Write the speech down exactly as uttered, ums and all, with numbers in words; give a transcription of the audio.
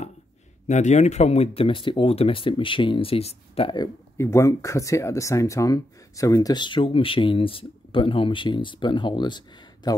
Now the only problem with domestic, all domestic machines is that it, it won't cut it at the same time. So industrial machines, buttonhole machines, buttonholers, they'll